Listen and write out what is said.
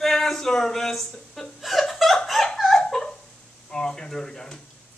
Fan service. Oh, I can't do it again.